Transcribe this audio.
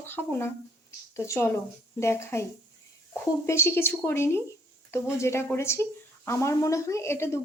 খাবো না। তো চলো দেখাই। খুব বেশি কিছু করিনি, তবুও যেটা করেছি আমার মনে হয় এটা।